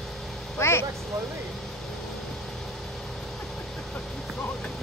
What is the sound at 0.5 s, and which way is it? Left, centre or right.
Speech, left.